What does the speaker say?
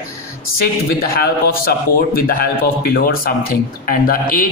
Sit with the help of support, with the help of pillow or something. And the